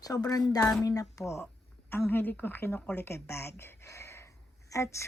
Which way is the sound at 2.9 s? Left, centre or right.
Left.